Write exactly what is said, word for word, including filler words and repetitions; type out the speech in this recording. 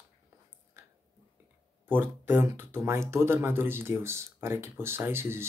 Portanto, tomai toda a armadura de Deus, para que possais resistir.